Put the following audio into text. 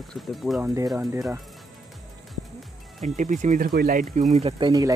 सकते पूरा अंधेरा अंधेरा। NTPC में इधर कोई लाइट की उम्मीद रखता ही नहीं कि।